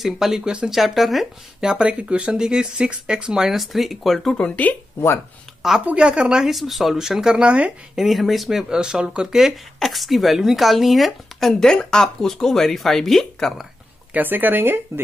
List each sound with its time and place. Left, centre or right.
0.0 s speech: centre
1.7 s speech: centre
4.4 s speech: left
5.9 s speech: centre
6.5 s speech: centre; by 7.7 s right
7.9 s speech: centre
9.4 s speech: centre
14.1 s speech: right